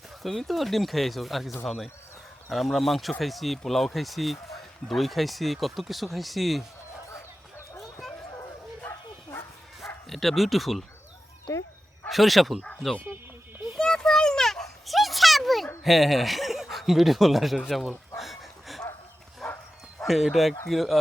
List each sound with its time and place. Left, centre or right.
0.2 s speech: centre
8.9 s bow-wow: left
9.8 s speech: centre
11.5 s speech: left
12.0 s speech: centre
13.7 s a sound: centre
15.8 s speech: centre
18.2 s a sound: centre
19.4 s bow-wow: centre
20.1 s speech: centre